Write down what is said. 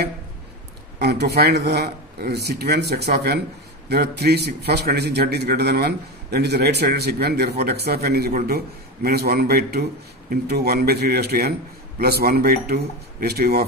To find the sequence x of n, there are three. First condition, z is greater than 1, then it is right sided sequence. Therefore x of n is equal to minus 1 by 2 into 1 by 3 raised to n plus 1 by 2 raised to u of.